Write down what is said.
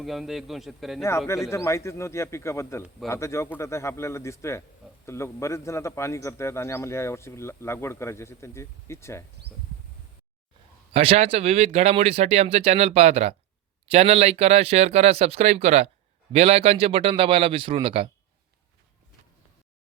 तालुक्यामध्ये एक दोन शेतकऱ्यांनी प्रयोग नाही, आपल्याला इथं केलेला आहे. माहितीच नव्हती या पिकाबद्दल. आता जेव्हा कुठं आता हे आपल्याला दिसतोय तर लोक बरेच जण आता पाणी करतायत आणि आम्हाला या वर्षी लागवड करायची अशी त्यांची इच्छा आहे. अशाच विविध घडामोडीसाठी आमचं चॅनल पाहत राहा. चॅनल लाईक करा, शेअर करा, सबस्क्राईब करा. बेल आयकॉनचे बटन दाबायला विसरू नका.